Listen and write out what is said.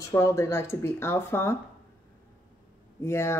Control. They like to be alpha. Yeah.